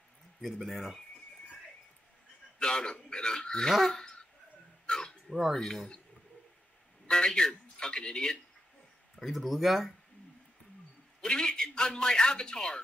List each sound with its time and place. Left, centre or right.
0.4 s speech: centre
2.6 s a man's voice: left
4.8 s dog: centre
5.5 s speech: centre
7.1 s a man's voice: centre
9.2 s speech: centre
11.1 s a man's voice: left